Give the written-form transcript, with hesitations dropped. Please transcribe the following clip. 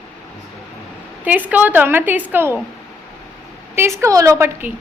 తీసుకోపోతావా? తీసుకోవు, తీసుకోవో లోపటికి.